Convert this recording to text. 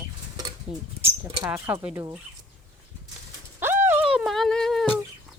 นี่จะพาเข้าไปดู อ้าวมาแล้ว